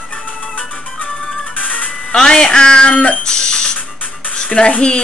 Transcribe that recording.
I am just gonna heal.